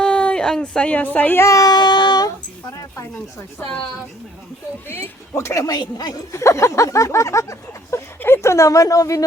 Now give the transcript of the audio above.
Ang saya-saya. Pareho tayo ng soy sauce. Huwag ka na maingay. Ito naman, oh.